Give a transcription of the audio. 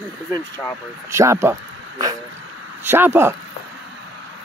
His name's Chopper. Chopper. Yeah. Chopper.